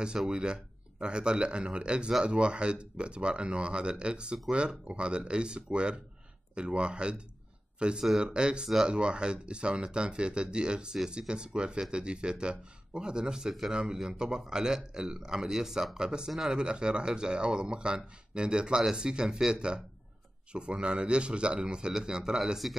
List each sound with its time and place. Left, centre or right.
0.3 s a man's voice: right
20.5 s a man's voice: right
22.6 s speech: centre